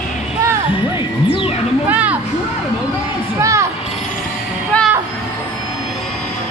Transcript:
Great, you are the most incredible dancer.